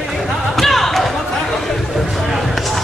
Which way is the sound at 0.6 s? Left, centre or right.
Centre.